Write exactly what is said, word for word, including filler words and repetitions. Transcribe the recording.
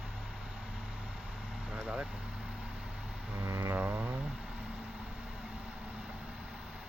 Trochę daleko. No.